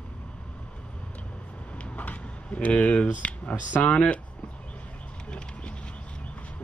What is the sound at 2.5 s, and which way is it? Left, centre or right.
Speech, left.